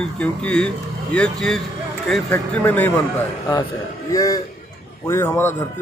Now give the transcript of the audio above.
क्योंकि ये चीज़ कहीं फैक्ट्री में नहीं बनता है। हाँ सर। ये कोई हमारा धरती।